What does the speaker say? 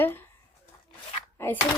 Ice.